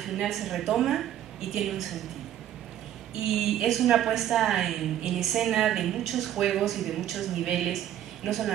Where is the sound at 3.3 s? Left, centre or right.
Centre.